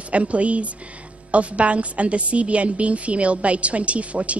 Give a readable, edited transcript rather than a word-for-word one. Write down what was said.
Employees of banks and the CBN being female by 2040.